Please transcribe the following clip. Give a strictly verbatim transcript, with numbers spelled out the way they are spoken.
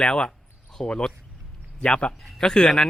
แล้วอ่ะโหรถ ยับอ่ะ ก็คืออันนั้น